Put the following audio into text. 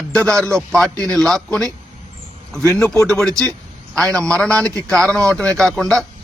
అడ్డదారిలో పార్టీని లాక్కొని వెన్నుపోటు పొడిచి ఆయన మరణానికి కారణం అవటమే కాకుండా.